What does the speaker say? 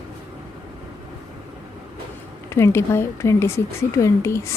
25, 26, 20.